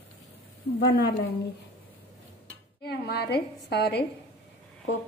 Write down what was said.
बना लेंगे। ये हमारे सारे कोफ्ते।